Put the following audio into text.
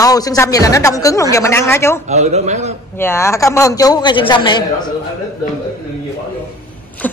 Ồ, xương sâm vậy là nó đông cứng luôn, giờ mình ăn hả chú? Ừ, nó mát lắm. Dạ, cảm ơn chú, cái xương sâm này. Đường ít đường nhiều bỏ vô.